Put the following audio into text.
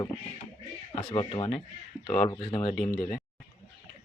আছে বর্তমানে, তো অল্প কিছুদিনের মধ্যে ডিম দেবে।